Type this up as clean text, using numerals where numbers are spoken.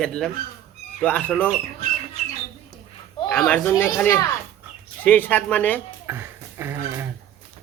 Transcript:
দিলাম। তো আসলে আমার জন্য খালি সেই স্বাদ মানে।